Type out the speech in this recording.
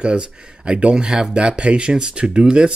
because I don't have that patience to do this.